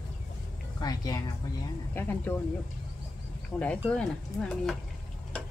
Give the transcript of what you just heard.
Có ai chan không? Có giá nè. Cá canh chua này chú. Con để cưới này nè, chú ăn đi nha.